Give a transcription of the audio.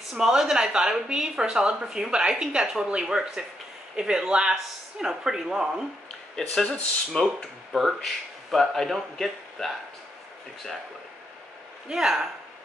Smaller than I thought it would be for a solid perfume, but I think that totally works if it lasts, you know, pretty long. It says it's smoked birch, but I don't get that exactly. Yeah.